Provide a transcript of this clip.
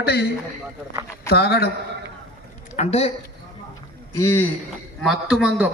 ఒకటి తాగడం అంటే ఈ మత్తు మందు.